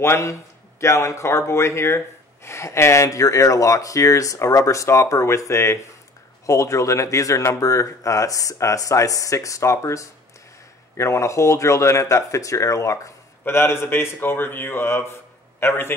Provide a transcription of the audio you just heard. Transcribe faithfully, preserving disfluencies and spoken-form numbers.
One gallon carboy here, and your airlock. Here's a rubber stopper with a hole drilled in it. These are number uh, uh, size six stoppers. You're gonna want a hole drilled in it that fits your airlock. But that is a basic overview of everything.